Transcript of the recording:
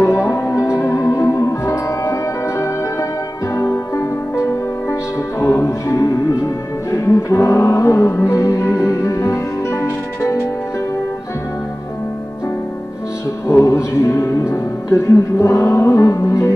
Life. Suppose you didn't love me. Suppose you didn't love me.